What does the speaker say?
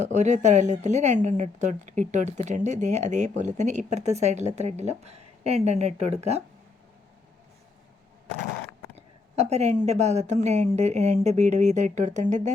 ഒരു തലത്തിൽ രണ്ടെണ്ണം ഇട്ട് കൊടുത്തിട്ടുണ്ട്. അതേപോലെ തന്നെ ഇപ്പുറത്തെ സൈഡിലെ ത്രെഡിലും രണ്ടെണ്ണം ഇട്ട് കൊടുക്കുക. അപ്പോൾ രണ്ട് ഭാഗത്തും രണ്ട് രണ്ട് ബീഡ് വീതം ഇട്ട് കൊടുത്തിട്ടുണ്ട്.